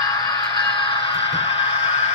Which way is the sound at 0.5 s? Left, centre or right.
Centre.